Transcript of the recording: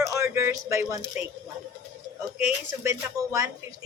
Orders, buy one take one. Okay, so benta ko 150.